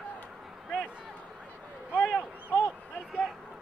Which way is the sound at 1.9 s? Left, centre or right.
Left.